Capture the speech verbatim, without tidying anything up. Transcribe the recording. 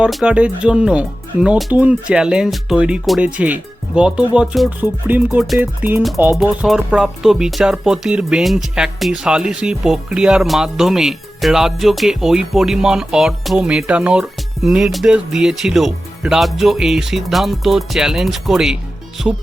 সরকারের জন্য নতুন চ্যালেঞ্জ তৈরি করেছে। গত বছর সুপ্রিম কোর্টে তিন অবসরপ্রাপ্ত বিচারপতির বেঞ্চ একটি সালিসি প্রক্রিয়ার মাধ্যমে রাজ্যকে ওই পরিমাণ অর্থ মেটানোর নির্দেশ দিয়েছিল। রাজ্য এই সিদ্ধান্ত চ্যালেঞ্জ করে।